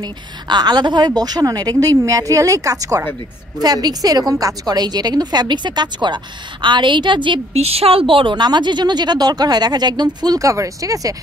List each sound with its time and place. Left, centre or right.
0.0 s a woman's voice: right